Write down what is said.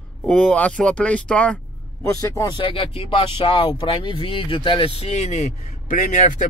A sua Play Store, você consegue aqui baixar o Prime Video, Telecine, Premiere.